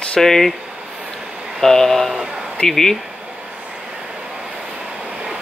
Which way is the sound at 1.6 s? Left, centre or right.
Centre.